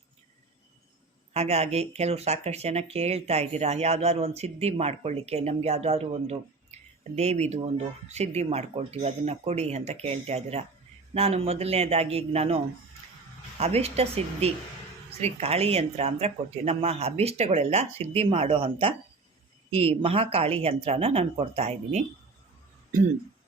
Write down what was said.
ಹಾಗಾಗಿ ಕೆಲವರು ಸಾಕಷ್ಟು ಜನ ಕೇಳ್ತಾ ಇದ್ದೀರಾ, ಯಾವುದಾದ್ರು ಒಂದು ಸಿದ್ಧಿ ಮಾಡ್ಕೊಳ್ಳಿಕ್ಕೆ ನಮ್ಗೆ ಯಾವುದಾದ್ರು ಒಂದು ದೇವಿದು ಒಂದು ಸಿದ್ಧಿ ಮಾಡ್ಕೊಳ್ತೀವಿ, ಅದನ್ನು ಕೊಡಿ ಅಂತ ಕೇಳ್ತಾ ಇದ್ದೀರಾ. ನಾನು ಮೊದಲನೇದಾಗಿ ಈಗ ನಾನು ಅಭಿಷ್ಟ ಸಿದ್ಧಿ ಶ್ರೀ ಕಾಳಿ ಯಂತ್ರ ಅಂತ ಕೊಡ್ತೀವಿ. ನಮ್ಮ ಅಭಿಷ್ಟಗಳೆಲ್ಲ ಸಿದ್ಧಿ ಮಾಡೋ ಅಂಥ ಈ ಮಹಾಕಾಳಿ ಯಂತ್ರನ ನಾನು ಕೊಡ್ತಾಯಿದ್ದೀನಿ.